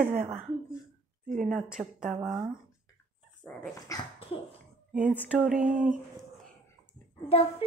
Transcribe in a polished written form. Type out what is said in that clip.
చదివావా? ఇది నాకు చెప్తావా? సరే. ఏం స్టోరీ? The.